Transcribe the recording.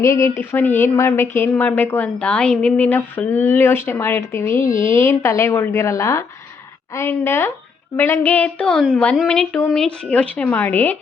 ಬೆಳಗ್ಗೆಗೆ tiffin ಏನು ಮಾಡಬೇಕು, ಏನು ಮಾಡಬೇಕು ಅಂತ ಹಿಂದಿನ ದಿನ ಫುಲ್ ಯೋಚನೆ ಮಾಡಿರ್ತೀವಿ, ಏನು ತಲೆಗೆ ಹೊಳ್ದಿರಲ್ಲ. ಆ್ಯಂಡ್ ಬೆಳಗ್ಗೆ ಎದ್ದು ಒಂದು 1 ಮಿನಿಟ್ 2 ಮಿನಿಟ್ಸ್ ಯೋಚನೆ ಮಾಡಿ.